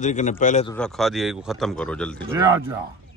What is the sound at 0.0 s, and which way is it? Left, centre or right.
Speech, left.